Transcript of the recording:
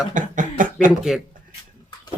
เป็นเกต